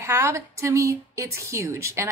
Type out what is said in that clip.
Have, to me, it's huge. And